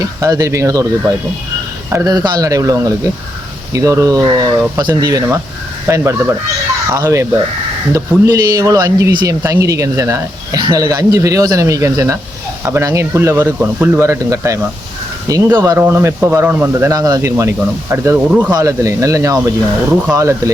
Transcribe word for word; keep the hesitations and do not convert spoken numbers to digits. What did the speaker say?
அதை திருப்பி எங்களை தோட்டத்துக்கு பாய்ப்போம். அடுத்தது கால்நடை உள்ளவங்களுக்கு இது ஒரு பசுந்தீவனமாக பயன்படுத்தப்படும். ஆகவே இப்போ இந்த புல்லிலேயே எவ்வளோ அஞ்சு விஷயம் தங்கியிருக்கேன்னு சொன்னால், எங்களுக்கு அஞ்சு பிரயோசனம் இருக்குன்னு சொன்னால், அப்போ நாங்கள் என் புல்லை வறுக்கணும். புல் வரட்டும் கட்டாயமாக. எங்கே வரணும், எப்போ வரணுமன்றதை நாங்கள் தான் தீர்மானிக்கணும். அடுத்தது ஒரு காலத்துலேயும் நல்ல ஞாபகம் வச்சுக்கணும், ஒரு காலத்துல.